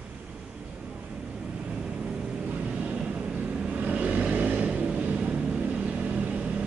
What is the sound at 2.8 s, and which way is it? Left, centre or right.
Vehicle, centre.